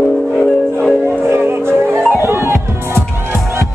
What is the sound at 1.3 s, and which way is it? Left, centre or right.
Music, right.